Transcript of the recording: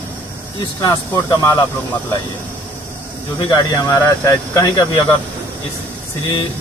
इस ट्रांसपोर्ट का माल आप लोग मत लाइए। जो भी गाड़ी हमारा, चाहे कहीं का भी, अगर इस श्री।